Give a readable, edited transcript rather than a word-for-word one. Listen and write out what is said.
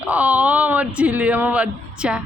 ও আমার ছেলে, আমার বাচ্চা।